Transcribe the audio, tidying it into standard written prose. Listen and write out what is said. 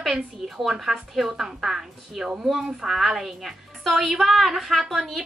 เป็นสีโทนพาสเทลต่างๆ เขียวม่วงฟ้าอะไรอย่างเงี้ย Zoeva นะคะ ตัวนี้